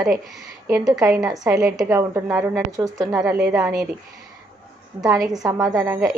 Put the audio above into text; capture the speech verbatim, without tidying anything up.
సరే, ఎందుకైనా సైలెంట్గా ఉంటున్నారు, నన్ను చూస్తున్నారా లేదా అనేది. దానికి సమాధానంగా.